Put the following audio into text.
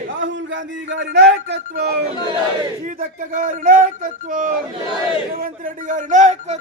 రాహుల్ గాంధీ గారి నాయకత్వం, సీతక్క గారి నాయకత్వం, రేవంత్ రెడ్డి గారి నాయకత్వం.